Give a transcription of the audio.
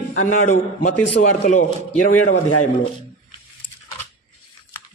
అన్నాడు మత్తయి సువార్తలో 27వ అధ్యాయంలో.